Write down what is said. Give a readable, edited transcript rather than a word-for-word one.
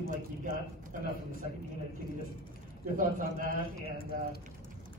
Like you got enough in the second unit. Can you just your thoughts on that and?